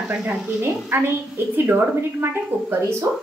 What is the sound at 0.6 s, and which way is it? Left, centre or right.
A woman's voice, right.